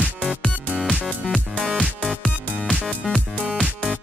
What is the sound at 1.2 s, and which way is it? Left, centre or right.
Music, centre.